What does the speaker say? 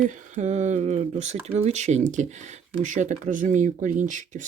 досить величенькі, тому що, я так розумію, корінчики.